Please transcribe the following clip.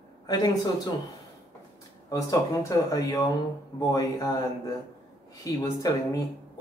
I think so too. I was talking to a young boy and he was telling me